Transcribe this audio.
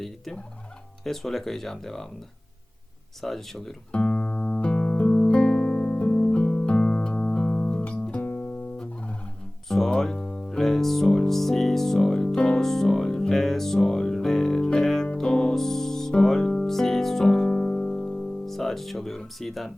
Gittim ve sole kayacağım devamında. Sadece çalıyorum. Sol, re, sol, si, sol, do, sol, re, sol, re, re, do, sol, si, sol. Sadece çalıyorum. Si'den.